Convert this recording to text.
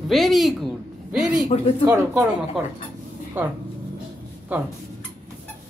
Very good, very good. করো করো মা, করো করো করো।